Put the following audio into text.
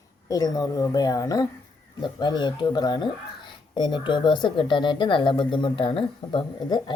200 രൂപയാണ്. ഇത് വലിയ ട്യൂബറാണ്. ഇതിന് ട്യൂബേഴ്സ് കിട്ടാനായിട്ട് നല്ല ബുദ്ധിമുട്ടാണ്. അപ്പം ഇത്.